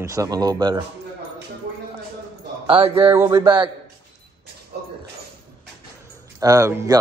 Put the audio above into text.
Something a little better. All right, Gary, we'll be back. Okay. You got.